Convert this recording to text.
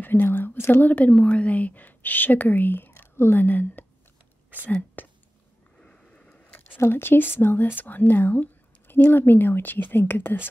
Vanilla was a little bit more of a sugary linen scent. So I'll let you smell this one now. Can you let me know what you think of this?